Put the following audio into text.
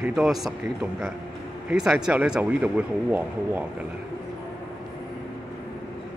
起多十幾棟㗎，起晒之後咧，就會呢度會好旺好旺㗎啦。